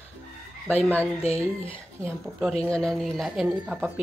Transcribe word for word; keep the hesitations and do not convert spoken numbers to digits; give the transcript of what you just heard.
By Monday, yan, puploringan na nila. And ipapapi